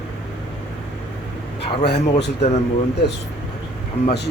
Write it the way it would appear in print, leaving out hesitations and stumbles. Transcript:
바로 해 먹었을 때는 모르는데 밥맛이.